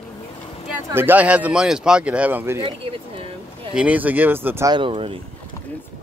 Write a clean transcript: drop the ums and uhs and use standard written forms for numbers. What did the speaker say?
Yeah, The guy has the money in his pocket. I have it on video. We already gave it to him. Yeah. He needs to give us the title already.